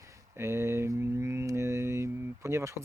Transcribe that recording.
Ponieważ chodzę